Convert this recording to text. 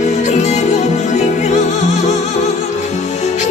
내려버리면.